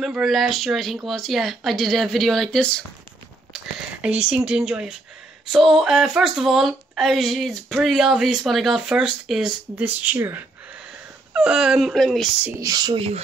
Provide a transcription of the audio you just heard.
Remember last year, I think it was, yeah, I did a video like this and you seem to enjoy it. So first of all, as it's pretty obvious what I got first is this chair. Let me see, show you.